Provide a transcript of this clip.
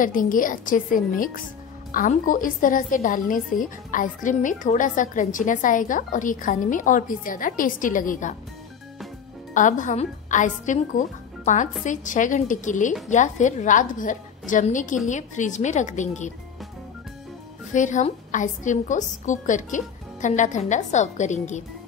कर देंगे अच्छे से मिक्स। आम को इस तरह से डालने से आइसक्रीम में थोड़ा सा क्रंचीनेस आएगा और ये खाने में और भी ज़्यादा टेस्टी लगेगा। अब हम आइसक्रीम को 5 से 6 घंटे के लिए या फिर रात भर जमने के लिए फ्रिज में रख देंगे। फिर हम आइसक्रीम को स्कूप करके ठंडा ठंडा सर्व करेंगे।